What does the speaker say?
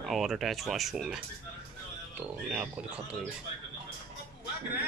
और attach washroom है। तो मैं आपको दिखाता हूँ ये।